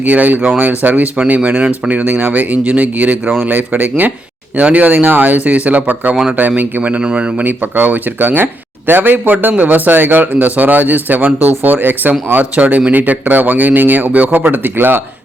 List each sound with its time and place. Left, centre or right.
0.0 s speech: right
7.0 s speech: right
7.4 s speech: right